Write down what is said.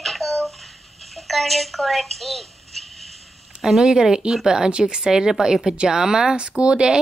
I gotta go and eat. I know you got to eat, but aren't you excited about your pajama school day?